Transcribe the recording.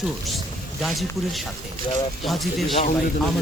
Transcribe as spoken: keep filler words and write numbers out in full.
Tours গাজীপুরের সাথে হাজিদের সেবায়।